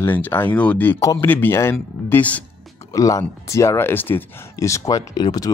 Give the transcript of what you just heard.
And you know, the company behind this land, Tiara Estate, is quite a reputable.